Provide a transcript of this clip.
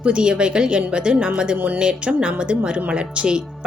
புதியவைகள் என்பது நமது முன்னேற்றம், நமது மறுமலர்ச்சி.